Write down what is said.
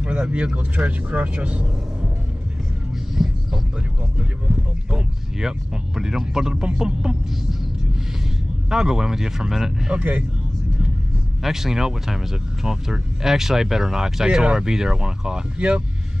Where that vehicle tries to cross us. Yep. I'll go in with you for a minute. Okay. Actually, you know what time is it? 12:30. Actually, I better not, because I told her I'd be there at 1 o'clock. Yep.